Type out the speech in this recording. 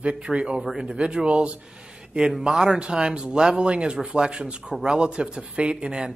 Victory over individuals. In modern times, leveling is reflections correlative to fate in